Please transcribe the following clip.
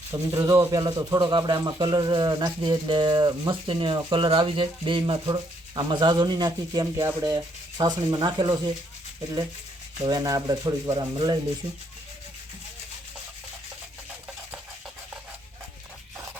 તો મિત્રો જો, પહેલાં તો થોડોક આપણે આમાં કલર નાખી દઈએ એટલે મસ્તીનો કલર આવી જાય બેયમાં થોડો. આમાં ઝાઝો નહીં નાખી, કેમ કે આપણે સાસણીમાં નાખેલો છે એટલે. તો એને આપણે થોડીક વાર આમ હલાવી લઈશું.